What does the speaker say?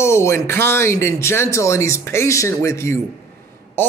and kind and gentle, and he's patient with you.